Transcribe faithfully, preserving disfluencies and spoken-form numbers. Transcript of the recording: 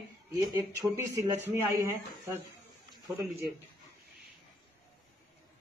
ये एक छोटी सी लक्ष्मी आई है। सर फोटो लीजिए।